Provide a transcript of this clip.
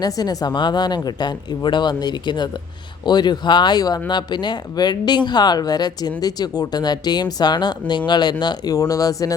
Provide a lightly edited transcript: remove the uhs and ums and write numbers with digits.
മനസ്സിന് സമാധാനം കിട്ടാൻ ഇവിടെ വന്നിരിക്കുന്നത്. ഒരു ഹായ് വന്നാൽ പിന്നെ വെഡ്ഡിങ് ഹാൾ വരെ ചിന്തിച്ച് കൂട്ടുന്ന ടീംസാണ് നിങ്ങളെന്ന് യൂണിവേഴ്സിന്.